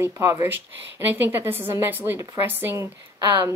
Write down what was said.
Impoverished. And I think that this is a mentally depressing